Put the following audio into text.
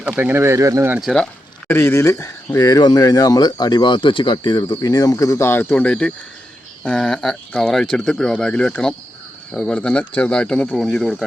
അപ്പോൾ എങ്ങനെ വേര് വരുന്നത് കാണിച്ചു തരാം. രീതിയിൽ വേര് വന്നു കഴിഞ്ഞാൽ നമ്മൾ അടിഭാഗത്ത് വെച്ച് കട്ട് ചെയ്തെടുത്തു. ഇനി നമുക്കിത് താഴത്ത് കൊണ്ടുപോയിട്ട് കവർ അഴിച്ചെടുത്ത് ഗ്രോ ബാഗിൽ വെക്കണം. അതുപോലെ തന്നെ ചെറുതായിട്ടൊന്ന് പ്രൂൺ ചെയ്ത് കൊടുക്കാം.